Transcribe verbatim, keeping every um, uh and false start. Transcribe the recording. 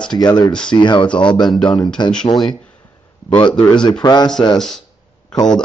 Together to see how it's all been done intentionally. But there is a process called